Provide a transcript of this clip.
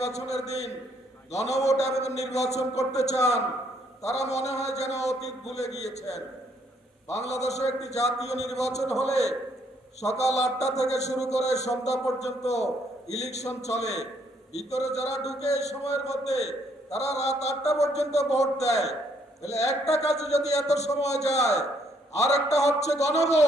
নির্বাচনের দিন গণভোট এবং নির্বাচন করতে চান, তারা মনে হয় যেন অতীত ভুলে গিয়েছেন। বাংলাদেশে একটি জাতীয় নির্বাচন হলে সকাল 8টা থেকে শুরু করে সন্ধ্যা পর্যন্ত ইলেকশন চলে। ভিতরে যারা ঢুকে এই সময়ের মধ্যে তারা রাত 8টা পর্যন্ত ভোট দেয়। তাহলে একটা কাজে যদি এত সময় যায়, আর একটা হচ্ছে গণভোট।